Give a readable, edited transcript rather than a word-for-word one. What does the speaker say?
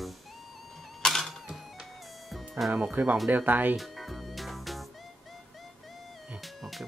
Một cái vòng đeo tay. Một cái.